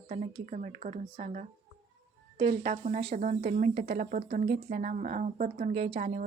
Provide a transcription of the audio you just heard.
तर नक्की कमेंट करून सांगा. तेल टाकून अशा 2-3 मिनटं त्याला परतून घेतल्या ना, परतून घ्यायच्या आणि.